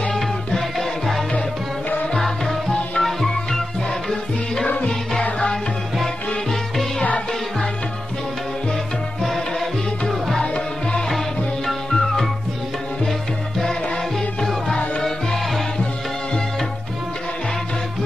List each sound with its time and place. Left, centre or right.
0.1 s music: centre
0.7 s music: centre
10.4 s music: left